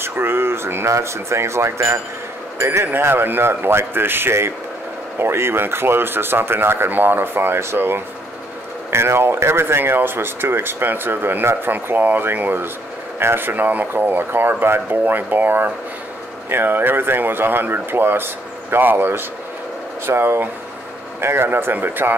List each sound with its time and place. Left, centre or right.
0.0 s speech: right
2.9 s speech: right